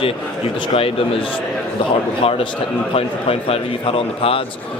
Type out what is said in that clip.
You've described him as the hardest hitting pound for pound fighter you've had on the pads.